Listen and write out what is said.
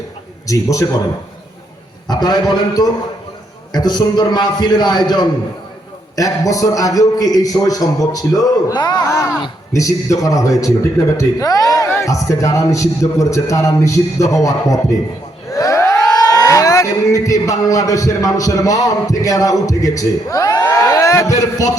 জি, বসে পড়েন। আপনারাই বলেন তো, এত সুন্দর মাহফিলের আয়োজন এক বছর আগেও কি এই সময় সম্ভব ছিল? নিষিদ্ধ করা হয়েছিল, ঠিক না ঠিক? আজকে যারা নিষিদ্ধ করেছে তারা নিষিদ্ধ হওয়ার পথে। এমনিতে বাংলাদেশের মানুষের মন থেকে এরা উঠে গেছে। এদের।